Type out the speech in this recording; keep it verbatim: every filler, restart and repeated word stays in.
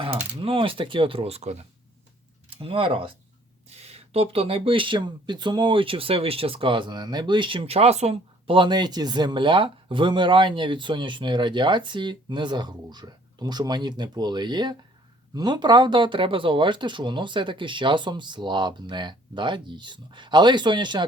Ну, ось такі от розклади. Ну, гаразд. Тобто, найближчим, підсумовуючи все вище сказане, найближчим часом планеті Земля вимирання від сонячної радіації не загрожує. Тому що магнітне поле є. Ну, правда, треба зауважити, що воно все-таки з часом слабне. Да, дійсно. Але і сонячна.